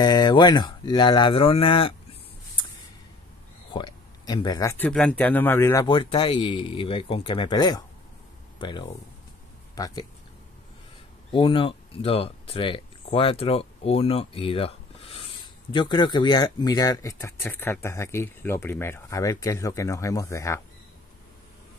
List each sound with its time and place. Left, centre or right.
0.0 s speech: centre
3.7 s speech: centre
11.3 s speech: left